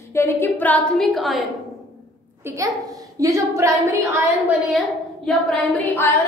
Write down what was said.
यानी कि प्राथमिक आयन, ठीक है। ये जो प्राइमरी आयन बने हैं या प्राइमरी आयन।